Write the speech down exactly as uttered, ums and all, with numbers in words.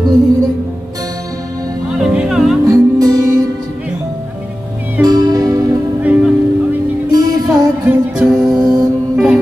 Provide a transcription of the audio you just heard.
Bleeding. I need to go. If I could turn back.